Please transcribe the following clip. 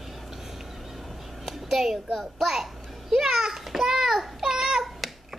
There you go. But yeah, go, go.